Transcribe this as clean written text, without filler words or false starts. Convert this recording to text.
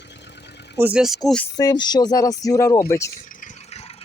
У зв'язку з цим, що зараз Юра робить.